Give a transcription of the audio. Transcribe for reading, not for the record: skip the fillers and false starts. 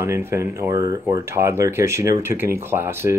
infant or toddler care. She never took any classes.